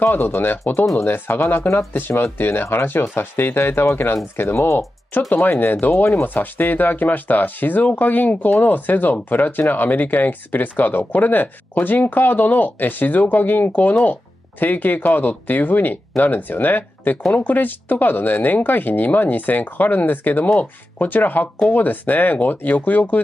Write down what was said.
カードとね、ほとんどね、差がなくなってしまうっていうね、話をさせていただいたわけなんですけども、ちょっと前にね、動画にもさせていただきました、静岡銀行のセゾンプラチナアメリカンエキスプレスカード。これね、個人カードの静岡銀行の提携カードっていう風になるんですよね。で、このクレジットカードね、年会費22,000円かかるんですけども、こちら発行後ですね、翌々